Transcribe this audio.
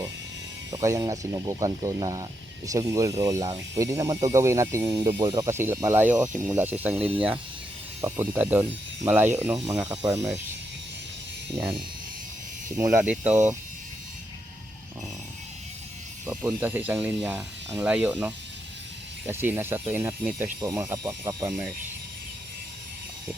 So kaya nga sinubukan ko na single row lang. Pwede naman to gawin natin double row kasi malayo, oh, simula sa isang linya papunta doon. Malayo, no, mga ka-farmers. Yan. Simula dito, oh, papunta sa isang linya, ang layo, no? Kasi nasa 2.5 meters po, mga kapwa ka-farmers. Okay.